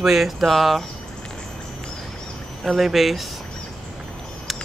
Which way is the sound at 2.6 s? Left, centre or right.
Centre.